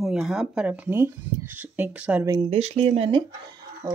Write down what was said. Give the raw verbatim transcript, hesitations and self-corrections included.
यहाँ पर अपनी एक सर्विंग डिश ली है मैंने।